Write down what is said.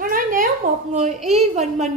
Nó nói nếu một người even mình.